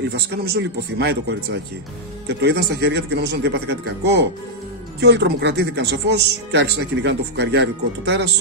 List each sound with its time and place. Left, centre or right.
0.5 s speech: right
2.2 s speech: right